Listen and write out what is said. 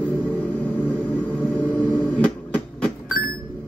He promises.